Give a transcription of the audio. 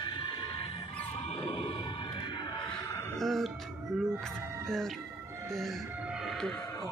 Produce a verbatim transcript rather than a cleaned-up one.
Et lux perpetua.